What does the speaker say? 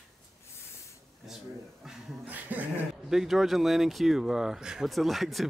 It's real. Big George and Landon Cube, what's it like to